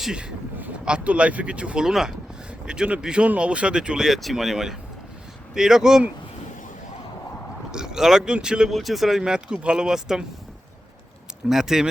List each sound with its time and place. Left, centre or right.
0.0 s speech: centre
7.7 s speech: centre
8.7 s speech: centre
11.4 s speech: centre